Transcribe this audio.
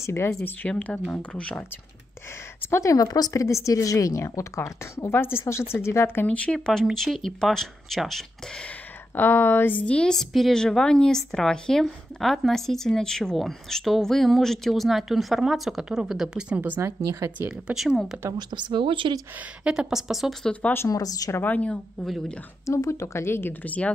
Себя здесь чем-то нагружать. Смотрим вопрос предостережения от карт. У вас здесь ложится девятка мечей, паж мечей и паж чаш. Здесь переживания, страхи относительно чего? Что вы можете узнать ту информацию, которую вы, допустим, бы знать не хотели. Почему? Потому что, в свою очередь, это поспособствует вашему разочарованию в людях. Ну, будь то коллеги, друзья,